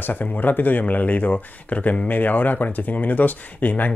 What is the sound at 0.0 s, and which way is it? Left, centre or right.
Speech, left.